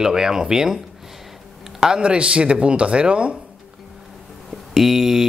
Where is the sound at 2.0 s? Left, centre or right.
Right.